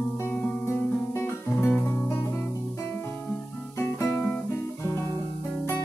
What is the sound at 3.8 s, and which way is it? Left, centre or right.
Music, left.